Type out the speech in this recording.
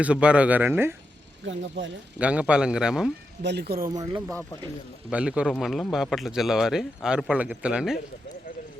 సుబ్బారావు గారండి. గంగపాలెం. గంగపాలెం గ్రామం, బల్లికురవ మండలం, బాపట్ల జిల్లా. బల్లికురవ మండలం, బాపట్ల జిల్లా వారి ఆరుపళ్ళ గిత్తలండి.